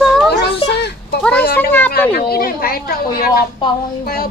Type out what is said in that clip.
Ora usah. Kok Ora usah nyapa lho. Ini bae tok. Kaya apa wae. Kaya.